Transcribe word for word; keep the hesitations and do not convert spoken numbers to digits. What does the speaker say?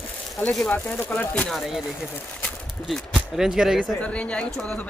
Colour की बात करें तो कलर तीन आ रहे हैं, ये देखिए सर। जी, रेंज क्या रहेगी sir? Sir range आएगी चौदह सौ।